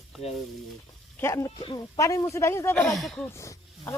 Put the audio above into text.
পানি মুছে ভেঙে যাবে খুব।